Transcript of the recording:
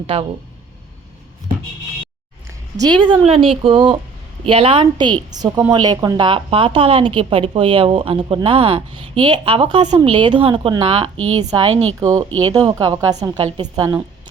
ఉంటావు. జీవితంలో నీకు ఎలాంటి సుఖము లేకుండా పాతాళానికి పడిపోయావు అనుకున్నా, ఏ అవకాశం లేదు అనుకున్నా, ఈ సాయి నీకు ఏదో ఒక అవకాశం కల్పిస్తాను.